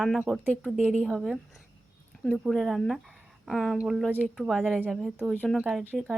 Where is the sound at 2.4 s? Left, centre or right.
Centre.